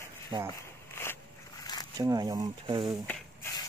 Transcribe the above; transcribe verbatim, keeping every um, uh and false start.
បាទអញ្ចឹងខ្ញុំធ្វើ។